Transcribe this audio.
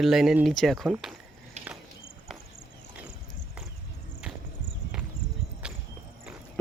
লাইনের নিচে এখন।